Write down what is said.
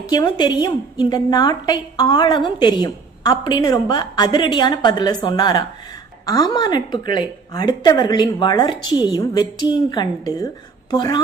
தெரியும், இந்த நாட்டை ஆளவும் தெரியும் அப்படின்னு ரொம்ப அதிரடியான பதில சொன்னாராம். ஆமா நட்புகளை, அடுத்தவர்களின் வளர்ச்சியையும் வெற்றியும் கண்டு